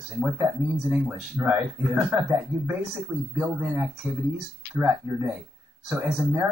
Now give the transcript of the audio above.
And what that means in English is that you basically build in activities throughout your day. So as Americans,